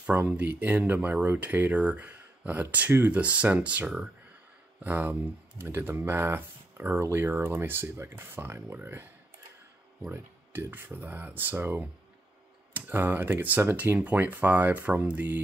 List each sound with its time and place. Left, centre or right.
0.2 s speech: centre
10.1 s speech: right